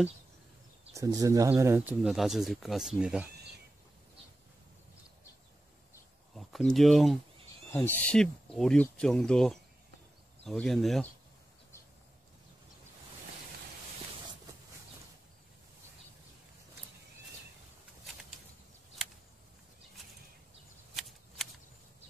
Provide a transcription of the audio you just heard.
전지전능 하면은 좀 더 낮아질 것 같습니다. 근경 한 15, 6 정도 나오겠네요.